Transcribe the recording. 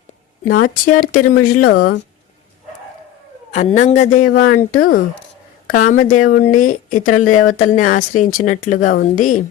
నాచియార్ తిరుమొళిలో అన్నంగదేవ అంటూ కామదేవుణ్ణి ఇతర దేవతల్ని ఆశ్రయించినట్లుగా ఉంది.